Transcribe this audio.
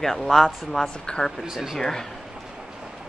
Got lots and lots of carpets in here.